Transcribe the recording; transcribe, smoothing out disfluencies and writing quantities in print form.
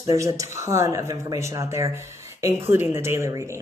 There's a ton of information out there, including the daily reading.